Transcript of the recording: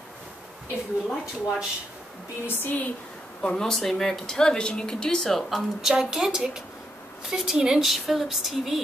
If you would like to watch BBC or mostly American television, you can do so on the gigantic 15-inch Philips TV.